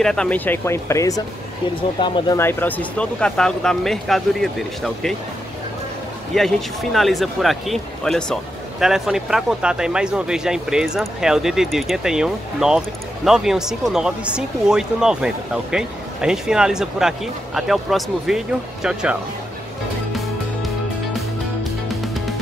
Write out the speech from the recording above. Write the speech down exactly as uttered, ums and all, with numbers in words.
Diretamente aí com a empresa, que eles vão estar mandando aí para vocês todo o catálogo da mercadoria deles, tá ok? E a gente finaliza por aqui, olha só. Telefone para contato aí mais uma vez da empresa é o D D D oitenta e um nove nove um cinco nove cinco oito nove zero, tá ok? A gente finaliza por aqui, até o próximo vídeo, tchau, tchau.